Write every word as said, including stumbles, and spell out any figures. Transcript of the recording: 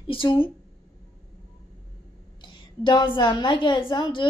Ils sont où? Dans un magasin de.